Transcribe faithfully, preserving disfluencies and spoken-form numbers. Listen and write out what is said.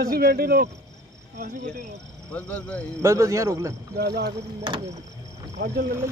ऐसी बेटी रोक, ऐसी बेटी रोक। बस बस बस बस बस यहाँ रोक ले। ज़्यादा आगे।